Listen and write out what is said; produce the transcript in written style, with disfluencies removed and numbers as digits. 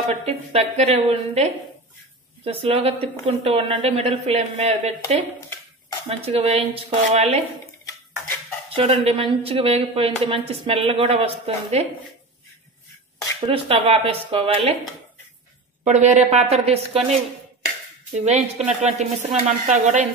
కాబట్టి దగ్గరే ఉండి స్లోగా తిప్పుకుంటూ ఉండండి. మిడిల్ ఫ్లేమ్ మీద పెట్టి మంచిగా వేయించుకోవాలి. చూడండి, మంచిగా వేగిపోయింది, మంచి స్మెల్ కూడా వస్తుంది. ఇప్పుడు స్టవ్ ఆపేసుకోవాలి. ఇప్పుడు వేరే పాత్ర తీసుకొని వేయించుకున్నటువంటి మిశ్రమం అంతా కూడా.